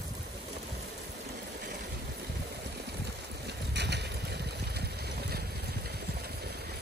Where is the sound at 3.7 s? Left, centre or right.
Right.